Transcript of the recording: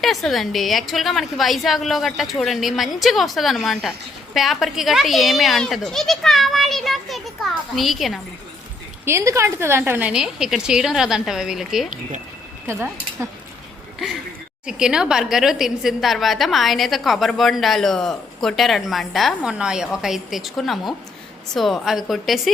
వస్తుందండి. యాక్చువల్గా మనకి వైజాగ్లో గట్టా చూడండి మంచిగా వస్తుంది అనమాట. పేపర్కి గట్ట ఏమీ అంటదు. ఇది కావాలి నాకు, ఇది కావాలి. నీకేనమ్మా? ఎందుకు అంటుతుంది అంటావు? నేను ఇక్కడ చేయడం రాదంటావా వీళ్ళకి కదా. చికెన్ బర్గరు తినేసిన తర్వాత మా ఆయన అయితే కొబ్బరి బొండాలు కొట్టారనమాట. మొన్న ఒక 5 తెచ్చుకున్నాము. సో అవి కొట్టేసి.